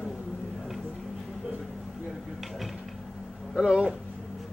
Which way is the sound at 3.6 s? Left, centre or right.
Centre.